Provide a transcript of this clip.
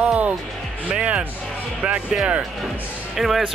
Man back there. Anyways,